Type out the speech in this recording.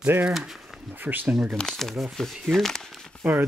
There. The first thing we're going to start off with here are